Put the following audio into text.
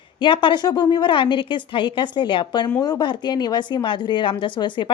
या पार्श्वभूमीवर अमेरिकेत स्थायिक असलेल्या पण मूळ भारतीय निवासी माधुरी रामदास वळसे.